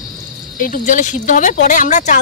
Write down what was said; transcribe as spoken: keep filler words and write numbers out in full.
এইটুক জলে সিদ্ধ হবে, পরে আমরা চাল।